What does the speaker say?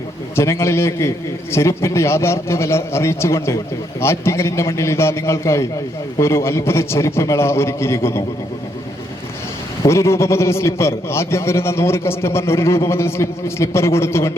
ജനങ്ങളിലേക്ക് ചെരുപ്പിന്റെ യാഥാർത്ഥ്യ വില അറിയിച്ചുകൊണ്ട് ആറ്റിങ്ങലിന്റെ മണ്ണിൽ ഇതാ നിങ്ങൾക്കായി ഒരു അത്ഭുത ചെരുപ്പ് മേള ഒരുക്കിയിരിക്കുന്നു. 1 രൂപ മുതൽ സ്ലിപ്പർ, ആദ്യം വരുന്ന 100 കസ്റ്റമറിന് 1 രൂപ മുതൽ സ്ലിപ്പർ കൊടുത്തുകൊണ്ട്.